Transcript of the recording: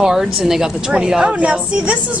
Cards, and they got the $20 bill. Oh, now see, this is